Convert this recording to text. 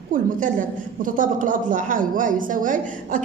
كل مثلث متطابق الأضلاع هاي وهاي يساوي هاي.